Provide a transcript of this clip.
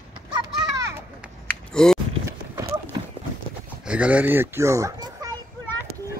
Papai! Aí, galerinha, aqui, ó. Vou sair por aqui.